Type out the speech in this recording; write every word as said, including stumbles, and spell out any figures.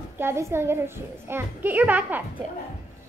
Gabby's gonna get her shoes. And get your backpack too.